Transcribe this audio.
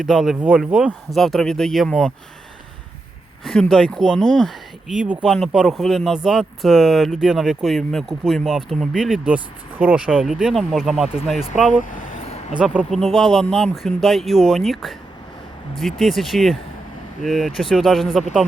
Віддали Volvo, завтра віддаємо Hyundai Kona. І буквально пару хвилин назад людина, в якої ми купуємо автомобілі, досить хороша людина, можна мати з нею справу, запропонувала нам Hyundai Ioniq 2000, щось я навіть не запитав.